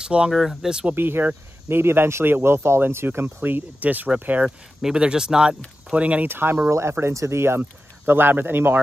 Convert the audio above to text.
Longer this will be here. Maybe eventually it will fall into complete disrepair. Maybe they're just not putting any time or real effort into the labyrinth anymore.